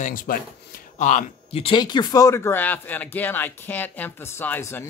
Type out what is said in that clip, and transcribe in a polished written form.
Things, but you take your photograph, and again, I can't emphasize